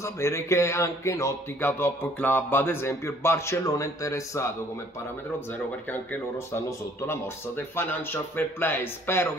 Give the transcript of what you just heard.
Sapere che anche in ottica top club, ad esempio il Barcellona è interessato come parametro zero, perché anche loro stanno sotto la morsa del financial fair play. Spero che